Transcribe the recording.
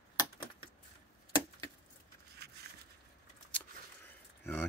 Ja,